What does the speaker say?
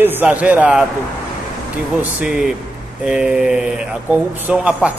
Exagerado, que você... A corrupção, a partir